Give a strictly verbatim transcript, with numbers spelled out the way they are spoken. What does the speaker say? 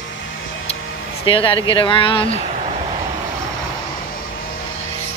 Still gotta get around.